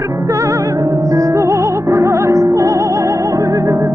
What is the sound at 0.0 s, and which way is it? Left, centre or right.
Music, right.